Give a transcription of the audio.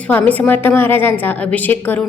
स्वामी समर्थ महाराजांचा अभिषेक करून.